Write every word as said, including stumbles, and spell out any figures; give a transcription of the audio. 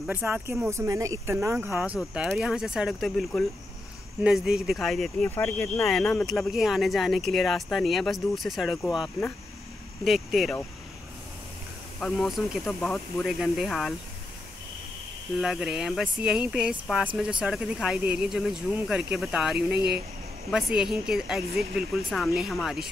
बरसात के मौसम में ना इतना घास होता है और यहाँ से सड़क तो बिल्कुल नज़दीक दिखाई देती है। फ़र्क इतना है ना, मतलब कि आने जाने के लिए रास्ता नहीं है, बस दूर से सड़क को आप ना देखते रहो। और मौसम के तो बहुत बुरे गंदे हाल लग रहे हैं। बस यहीं पे इस पास में जो सड़क दिखाई दे रही है, जो मैं जूम करके बता रही हूँ ना, ये बस यहीं के एग्ज़िट बिल्कुल सामने हमारी।